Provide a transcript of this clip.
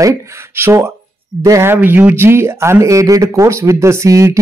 Right? So they have UG unaided course with the CET.